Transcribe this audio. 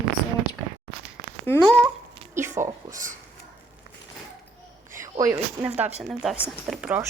Сумочка. Ну і фокус. Ой-ой, не вдався, не вдався. Перепрошую.